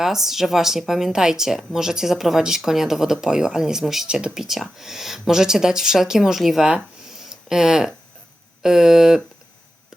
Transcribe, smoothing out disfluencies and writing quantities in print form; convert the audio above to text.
Że właśnie pamiętajcie, możecie zaprowadzić konia do wodopoju, ale nie zmusicie do picia. Możecie dać wszelkie możliwe.